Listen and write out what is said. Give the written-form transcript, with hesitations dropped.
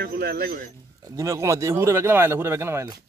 ডিমে কমা দিয়ে হুরে ব্যাগ না মাইলে, হুরে ব্যাগ না মাইলে।